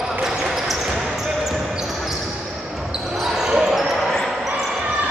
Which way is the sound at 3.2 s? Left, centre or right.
Centre.